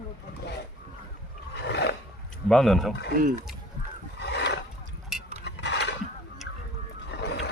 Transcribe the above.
బాగుంది కొంచెం.